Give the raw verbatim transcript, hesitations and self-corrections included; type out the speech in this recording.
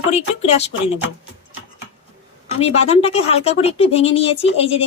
করে একটু ক্রাশ করে নেব। আমি বাদামটাকে হালকা করে একটু ভেঙে নিয়েছি, এই যে।